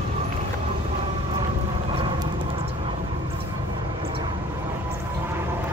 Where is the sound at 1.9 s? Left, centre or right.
Centre.